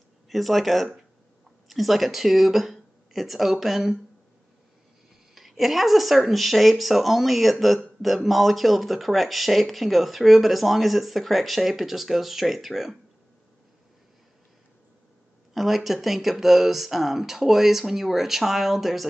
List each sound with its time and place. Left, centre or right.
0.3 s speech: centre
5.3 s speech: centre
15.5 s speech: centre